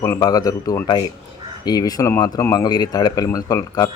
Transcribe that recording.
పనులు బాగా జరుగుతూ ఉంటాయి. ఈ విషయంలో మాత్రం మంగళగిరి తాడేపల్లి మున్సిపల్.